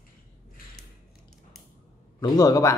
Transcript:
Đúng rồi các bạn.